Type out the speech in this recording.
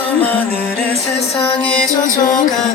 하늘에 세상이 젖어가.